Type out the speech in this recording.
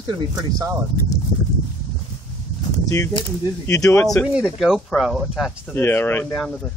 It's going to be pretty solid. Do you do it? Oh, we need a GoPro attached to this. Yeah, right. Going down to the.